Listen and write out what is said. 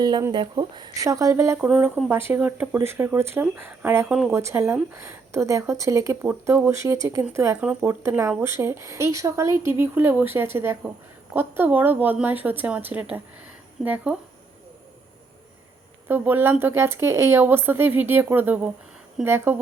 ফেললাম। দেখো সকালবেলা কোনো রকম বাসি ঘরটা পরিষ্কার করেছিলাম আর এখন গোছালাম। তো দেখো ছেলেকে পড়তেও বসিয়েছি, কিন্তু এখনও পড়তে না বসে এই সকালেই টিভি খুলে বসে আছে। দেখো কত বড় বদমাইশ হচ্ছে আমার ছেলেটা। দেখো তো বললাম তোকে আজকে এই অবস্থাতেই ভিডিও করে দেবো। দেখো।